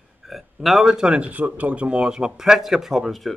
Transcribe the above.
Now we'll turn into talking to more some practical problems to